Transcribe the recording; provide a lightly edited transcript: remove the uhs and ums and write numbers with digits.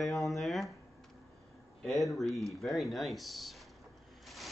On there. Ed Reed. Very nice.